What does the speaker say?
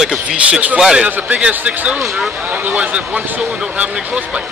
Like a V6 flathead. That's a big ass six cylinder. Otherwise, that one cylinder don't have an exhaust pipe.